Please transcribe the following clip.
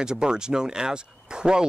Of birds known as